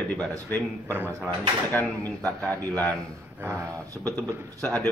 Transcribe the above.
Di Bareskrim permasalahannya kita kan minta keadilan. Sebetul-betul seadil.